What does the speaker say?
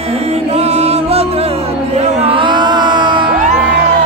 देवा.